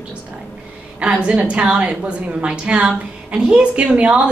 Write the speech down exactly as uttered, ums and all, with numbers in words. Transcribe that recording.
Just died. And I was in a town, it wasn't even my town, and he's giving me all